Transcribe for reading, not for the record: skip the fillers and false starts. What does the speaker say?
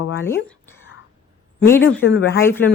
Medium ఫ్లేమ్లో, high flame.